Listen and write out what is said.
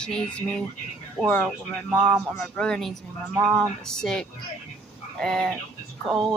needs me, or when my mom or my brother needs me. My mom is sick, and Cole.